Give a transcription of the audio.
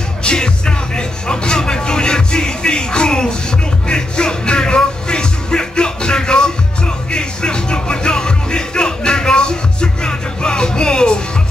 Can't stop it, I'm coming through your TV crews. No bitch up, nigga. Face ripped up, nigga. Tongue ain't slipped up, abdominal hit up, nigga. Surrounded by wolves.